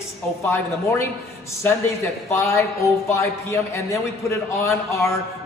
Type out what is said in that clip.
6:05 in the morning, Sundays at 5:05 p.m., and then we put it on our